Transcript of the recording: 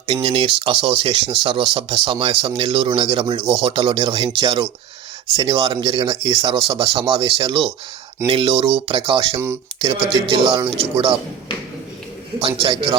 Engineers association సర్వసభ్య సమావేశం నెల్లూరు నగరంలోని ఓ హోటల్లో నిర్వహించారు. శనివారం జరిగిన ఈ సర్వసభ్య సమావేశంలో నెల్లూరు, ప్రకాశం, తిరుపతి జిల్లాల నుంచి కూడా పంచాయతీరాజ్.